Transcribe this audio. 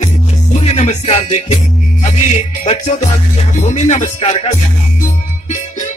सूर्य नमस्कार देखें। अभी बच्चों द्वारा भूमि नमस्कार का व्यायाम।